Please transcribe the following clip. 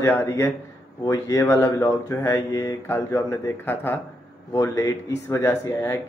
आ रही है वो ये वाला व्लॉग जो है, ये कल जो आपने देखा था वो लेट इस वजह से आया है।